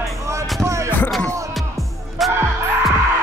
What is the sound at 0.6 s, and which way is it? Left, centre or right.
Music, right.